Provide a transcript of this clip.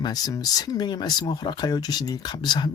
말씀, 생명의 말씀을 허락하여 주시니 감사합니다.